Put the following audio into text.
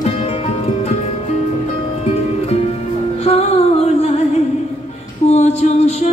后来，我总是。